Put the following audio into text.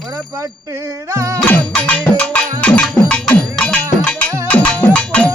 புறப்பட்டுதான்.